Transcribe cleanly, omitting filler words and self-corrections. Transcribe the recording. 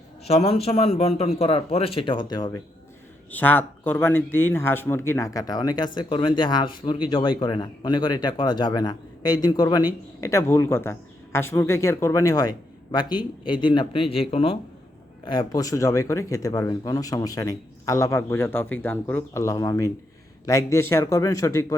সমান সমান বন্টন করার পরে সেটা হতে হবে। 7, কোরবানির দিন হাঁস মুরগি না কাটা। অনেকে আছে কোরবানির দিন হাঁস মুরগি জবাই করে না, মনে করে এটা করা যাবে না, এই দিন কোরবানি, এটা ভুল কথা। হাঁস মুরগি কি আর কোরবানি হয়? বাকি এই দিন আপনি যে কোনো পশু জবাই করে খেতে পারবেন, কোনো সমস্যা নেই। আল্লাহ পাক বোঝা তৌফিক দান করুক, আল্লাহুম্মা আমিন। লাইক দিয়ে শেয়ার করবেন। সঠিক।